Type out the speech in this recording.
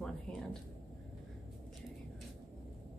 One hand. Okay.